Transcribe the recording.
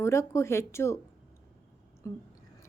100ಕ್ಕೂ ಹೆಚ್ಚು.